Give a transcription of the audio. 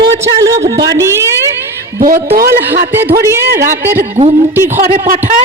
চালক বানিয়ে বোতল হাতে ধরিয়ে রাতের গুমটি ঘরে পাঠায়।